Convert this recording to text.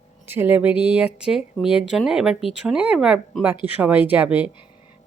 ছেলে বেরিয়ে যাচ্ছে বিয়ের জন্যে, এবার পিছনে এবার বাকি সবাই যাবে।